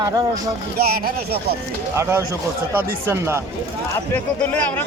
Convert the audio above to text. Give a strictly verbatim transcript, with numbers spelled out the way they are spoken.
আঠারোশো। আঠারোশো করছে, তা দিচ্ছেন না।